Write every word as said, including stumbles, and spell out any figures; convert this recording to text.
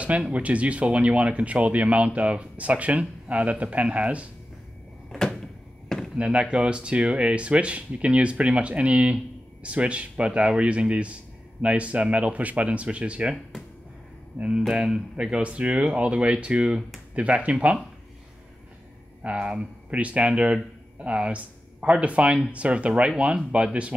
Which is useful when you want to control the amount of suction uh, that the pen has. And then that goes to a switch. You can use pretty much any switch, but uh, we're using these nice uh, metal push button switches here. And then that goes through all the way to the vacuum pump. Um, pretty standard. Uh, it's hard to find sort of the right one, but this one.